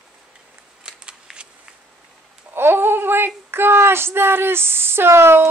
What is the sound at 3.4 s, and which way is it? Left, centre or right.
Speech, right.